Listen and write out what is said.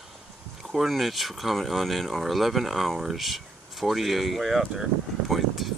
Coordinates for Comet Elenin are 11 hours 48.5.